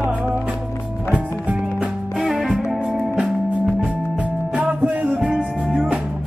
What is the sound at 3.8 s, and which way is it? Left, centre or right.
Music, right.